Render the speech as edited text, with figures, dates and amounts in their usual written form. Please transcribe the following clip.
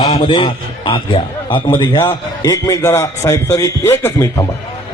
आतमध्ये. आत घ्या. आतमध्ये घ्या. एक मिनिट जरा साहेब, सर, एकच मिनिट थांबा.